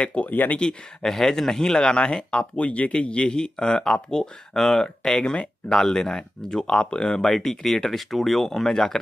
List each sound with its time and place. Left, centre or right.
0.0 s speech: left
1.0 s speech: centre; by 3.3 s left
3.3 s speech: left
4.8 s speech: left
7.6 s speech: centre